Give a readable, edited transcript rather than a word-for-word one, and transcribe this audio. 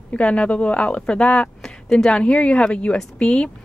You got another little outlet for that. Then down here you have a USB.